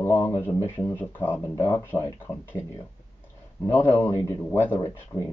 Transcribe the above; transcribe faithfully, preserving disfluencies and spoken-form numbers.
Long as emissions of carbon dioxide continue. Not only did weather extremes